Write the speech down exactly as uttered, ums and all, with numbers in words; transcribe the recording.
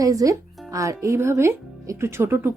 সাইজের, আর এইভাবে একটু ছোট টুকরো।